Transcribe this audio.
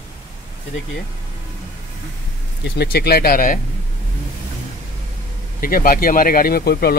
ये देखिए, इसमें चेक लाइट आ रहा है, ठीक है। बाकी हमारे गाड़ी में कोई प्रॉब्लम।